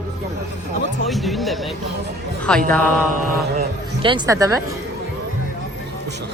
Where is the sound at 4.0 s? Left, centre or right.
Centre.